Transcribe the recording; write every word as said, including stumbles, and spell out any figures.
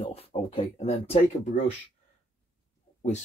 Enough, okay. And then take a brush with